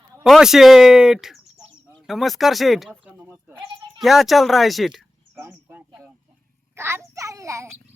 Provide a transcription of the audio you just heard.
ओ शेठ, नमस्कार शेठ. क्या चल रहा है शेठ? काम चाललंय.